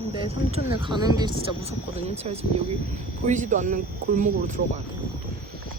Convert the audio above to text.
근데 삼촌네 가는 길 진짜 무섭거든요. 제가 지금 여기 보이지도 않는 골목으로 들어가야 돼요.